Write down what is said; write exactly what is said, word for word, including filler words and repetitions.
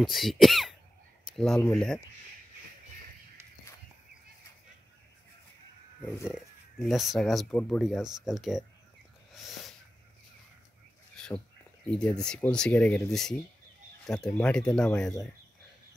লাল মূলা, এই যে লেসরা গাছ, বটবডি গাছ, কালকে সব ই দিয়ে দিছি, কলসি কেটে কেটে দিছি যাতে মাটিতে না পাওয়া যায়।